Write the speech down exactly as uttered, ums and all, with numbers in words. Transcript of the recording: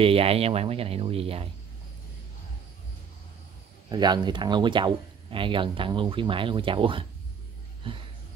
Dài dài nha các bạn, mấy cái này nuôi dài dài. Gần thì tặng luôn cái chậu, ai gần tặng luôn khuyến mãi luôn cái chậu.